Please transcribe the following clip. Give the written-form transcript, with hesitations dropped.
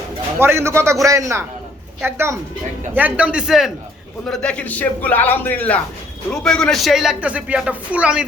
পরে কিন্তু কথা ঘুরাইেন না। একদম একদম দিচ্ছেন। বন্ধুরা দেখেন শেপগুলো, আলহামদুলিল্লাহ রূপে গুণে সেই লাগতেছে পিয়াটা, ফুল রানি।